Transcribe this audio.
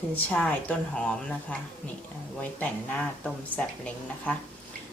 ขึ้นช่ายต้นหอมนะคะ นี่ไว้แต่งหน้าต้มแซ่บเล้งนะคะ